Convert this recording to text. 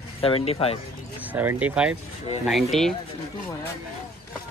75. 75, 90.